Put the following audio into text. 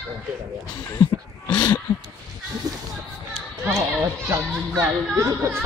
Kau.